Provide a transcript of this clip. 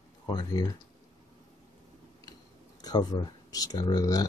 part here. Cover, just got rid of that.